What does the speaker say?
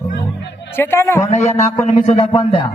ಚೇತನ. ಕೊನೆಯ 4 ನಿಮಿಷದ ಪಂದ್ಯ.